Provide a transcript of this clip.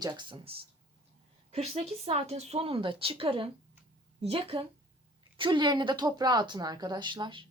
Yapacaksınız. 48 saatin sonunda çıkarın, yakın, küllerini de toprağa atın arkadaşlar.